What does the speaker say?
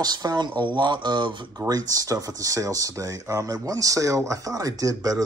Found a lot of great stuff at the sales today. At one sale, I thought I did better.